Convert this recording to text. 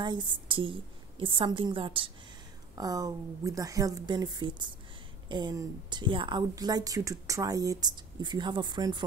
Nice tea. It's something that with the health benefits, and yeah, I would like you to try it if you have a friend from.